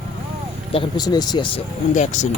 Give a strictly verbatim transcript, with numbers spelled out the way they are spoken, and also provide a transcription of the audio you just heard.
দেখেন, পিছনে এসি আছে, হুন্ডা অ্যাকসেন্ট।